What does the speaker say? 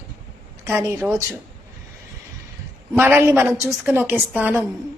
కానీ రోజు మనల్ని మనం చూసుకునే ఒకే స్థానం.